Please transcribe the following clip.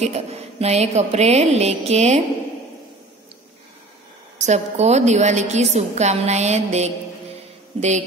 नए कपड़े लेके सबको दिवाली की शुभकामनाएं दे।